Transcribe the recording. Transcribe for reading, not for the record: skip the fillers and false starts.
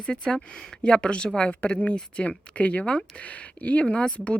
Я проживаю в передмісті Києва, і в нас буде.